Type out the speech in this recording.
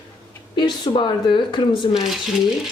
1 su bardağı kırmızı mercimeği.